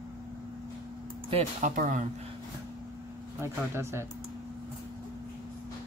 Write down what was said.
Bip, upper arm. I like how it does that.